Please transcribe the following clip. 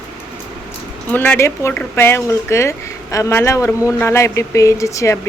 முன்னாடியே போட்டிருப்பேன் உங்களுக்கு மழை ஒரு 3 நாளாக எப்படி பேஞ்சிச்சு.